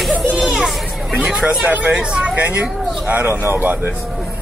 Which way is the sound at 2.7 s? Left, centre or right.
Centre.